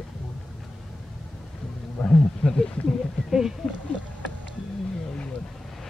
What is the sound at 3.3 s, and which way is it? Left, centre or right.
Speech, centre.